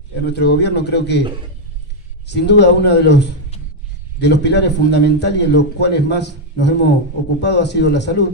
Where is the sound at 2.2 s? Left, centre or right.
Left.